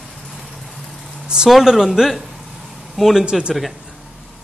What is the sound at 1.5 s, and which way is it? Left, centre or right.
Speech, centre.